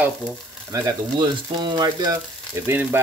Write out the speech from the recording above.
And I got the wooden spoon right there. If anybody